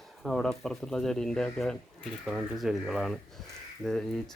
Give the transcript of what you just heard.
അവിടെ അപ്പുറത്തുള്ള ചെടീന്റെ ഒക്കെ ഡിഫറെൻറ്റ് ചെടികളാണ് ഇത്. ഈ.